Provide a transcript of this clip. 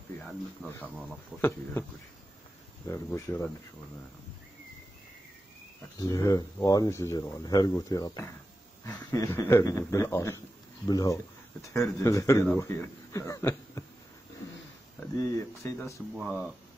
علمتنا زعما la posture كلشي. L'ergothérapie. شغل. واني سجل l'ergothérapie، l'ergo بالاش بالها. تهرجت. L'ergo. هذه قصيدة سموها.